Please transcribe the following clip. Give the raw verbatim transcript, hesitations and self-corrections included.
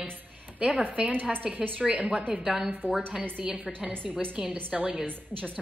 They have a fantastic history, and what they've done for Tennessee and for Tennessee whiskey and distilling is just